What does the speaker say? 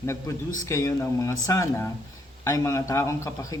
Nag-produce kayo ng mga sana ay mga taong kapaki.